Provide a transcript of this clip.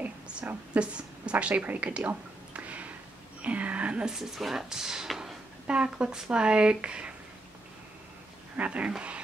So this was actually a pretty good deal. And this is what the back looks like. Rather.